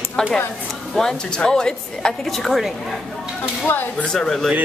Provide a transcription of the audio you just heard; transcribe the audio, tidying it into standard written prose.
Okay. One. Oh, it's. I think it's recording. What? What is that red light?